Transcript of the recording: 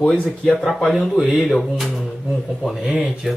Coisa aqui atrapalhando ele, algum componente.